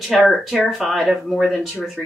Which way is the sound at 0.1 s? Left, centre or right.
Centre.